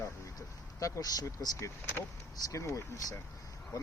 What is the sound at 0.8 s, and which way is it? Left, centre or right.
Speech, left.